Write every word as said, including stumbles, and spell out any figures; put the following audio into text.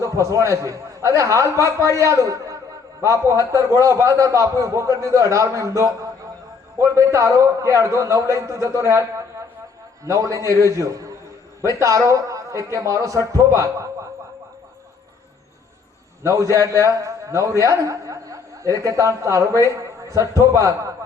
તો ફસવાણે છે. અરે હાલ ભાગ પાડી આલું. બાપુ હત્તર ઘોડા ઉભા હતા, બાપુ ઉભો કરી દીધો અઢાર એમનો. બોલ ભાઈ તારો? કે અડધો નવ લઈને તું જતો રહે. નવ લઈને રહ્યો. ભાઈ તારો? એક કે મારો છઠ્ઠો ભાગ. નવ જાય એટલે નવ રહ્યા ને, એટલે કે તારો ભાઈ છઠ્ઠો ભાગ.